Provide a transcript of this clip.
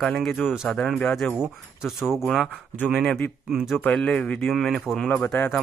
निकालेंगे जो साधारण ब्याज है वो, तो 100 गुणा जो मैंने अभी जो पहले वीडियो में मैंने फॉर्मूला बताया था।